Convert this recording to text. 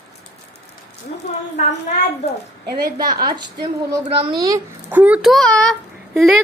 Evet, ben açtım hologramlıyı. Courtois.